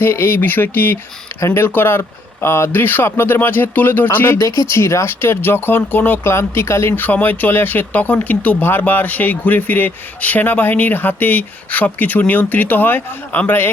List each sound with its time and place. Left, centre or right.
0.0 s speech: left